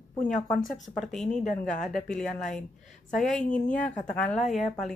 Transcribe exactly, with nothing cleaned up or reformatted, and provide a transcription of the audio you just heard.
Punya konsep seperti ini dan nggak ada pilihan lain. Saya inginnya katakanlah ya paling.